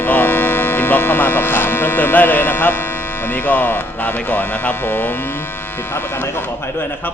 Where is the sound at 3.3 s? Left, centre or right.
Left.